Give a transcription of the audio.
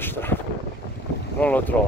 Non lo trovo.